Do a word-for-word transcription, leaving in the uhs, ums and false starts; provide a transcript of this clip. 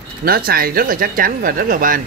Nó xài rất là chắc chắn và rất là bền.